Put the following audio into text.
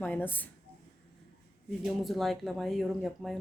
Unutmayınız. Videomuzu likelamayı, yorum yapmayı.